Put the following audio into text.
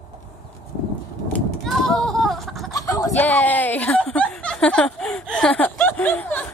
Yay!